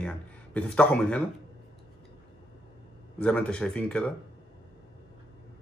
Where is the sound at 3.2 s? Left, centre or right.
Centre.